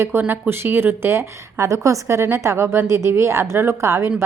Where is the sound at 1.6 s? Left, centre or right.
Right.